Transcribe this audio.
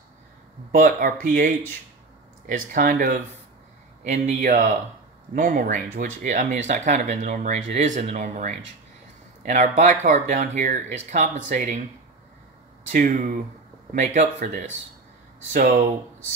But our pH is kind of in the normal range, which, I mean, it's not kind of in the normal range, it is in the normal range. And our bicarb down here is compensating to make up for this. So